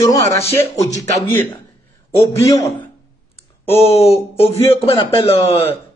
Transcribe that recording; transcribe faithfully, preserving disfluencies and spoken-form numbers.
Seront arrachés au Djikaoué, là, au Bion, là, au, au vieux, comment on appelle, euh,